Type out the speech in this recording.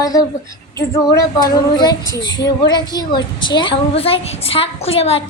দুটো করে বড় মশাই শুয়ে পড়ে কি করছে? ঠাকুরমশাই শাক খুঁজে পাচ্ছে।